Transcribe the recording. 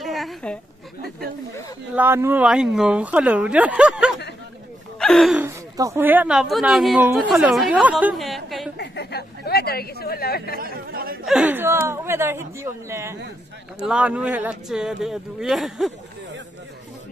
La nu wa hi ngou kha lou dia. Ka khu he na na ngou kha lou dia. Weather ki su lo. Chu weather hi ti um le. La nu he la che de du ye.